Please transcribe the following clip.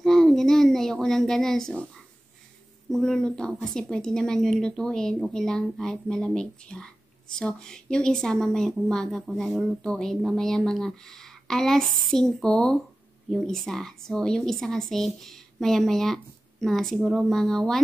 Ganun, ayoko ng ganun. So, magluluto ako kasi pwede naman yun lutuin. Okay lang kahit malamig siya. So, yung isa mamaya umaga ko nalulutuin. Mamaya mga alas 5 yung isa. So, yung isa kasi maya-maya, mga siguro mga 1.